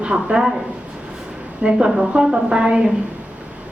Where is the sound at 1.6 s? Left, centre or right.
Right.